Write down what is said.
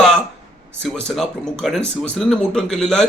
शिवसेना प्रमुखांनी आणि शिवसेनेने मोठं केलेलं आहे.